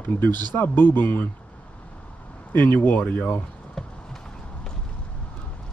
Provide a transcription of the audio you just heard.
Deuces. Stop boo-booing in your water, y'all.